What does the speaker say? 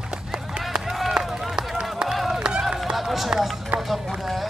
Tak už je jasný, o to bude.